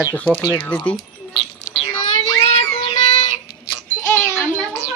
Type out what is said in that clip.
તો ચોકલેટ લીધી.